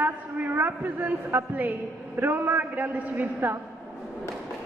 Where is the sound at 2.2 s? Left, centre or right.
Right.